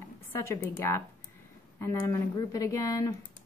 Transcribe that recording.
Such a big gap. And then I'm gonna group it again.